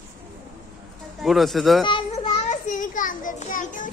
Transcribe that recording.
Burası da Ben seni kandırdım.